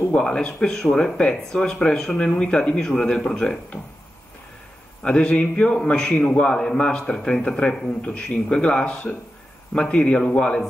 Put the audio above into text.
Uguale spessore pezzo espresso nell'unità di misura del progetto. Ad esempio, machine uguale master 33.5 glass, material uguale.